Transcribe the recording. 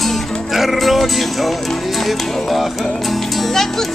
Дороги то и плохо.